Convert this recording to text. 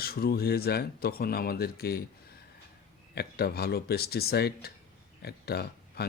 শুরু হয়ে যায় তখন আমাদেরকে একটা ভালো পেস্টিসাইড, একটা।